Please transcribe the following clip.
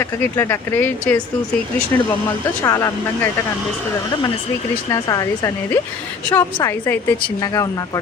చక్కగా ఇట్లా డెకరేట్ చేస్తూ శ్రీకృష్ణుడి బొమ్మలతో చాలా అందంగా అయితే కనిపిస్తుంది అనమాట. మన శ్రీకృష్ణ సారీస్ అనేది షాప్ సైజ్ అయితే చిన్నగా ఉన్నా కూడా.